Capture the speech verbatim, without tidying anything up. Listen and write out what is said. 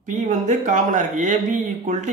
B வந்து காமனாக இருக்குது. AB equal to.